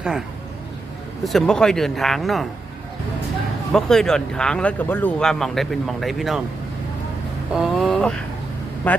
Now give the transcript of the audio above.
ค่ะ รู้สึกบ่ค่อยเดินทางเนาะ บ่เคยเดินทางแล้วก็บ่รู้ว่าหม่องใดเป็นหม่องใดพี่น้อง อ๋อ มา